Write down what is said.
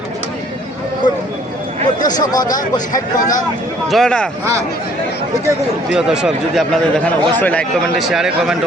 150 কথা, 60 কথা। জোড়াটা? হ্যাঁ। প্রিয় দর্শক, যদি আপনাদের দেখান অবশ্যই লাইক, কমেন্টে, শেয়ারে কমেন্ট।